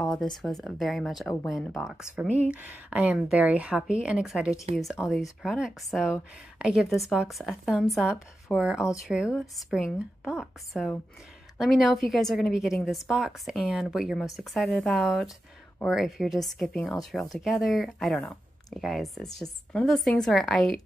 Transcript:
This was very much a win box for me. I am very happy and excited to use all these products. So I give this box a thumbs up for Alltroo Spring Box. So let me know if you guys are going to be getting this box and what you're most excited about, or if you're just skipping Alltroo altogether. I don't know, you guys. It's just one of those things where I